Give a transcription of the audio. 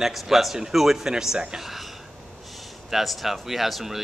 Next question, who would finish second? That's tough. We have some really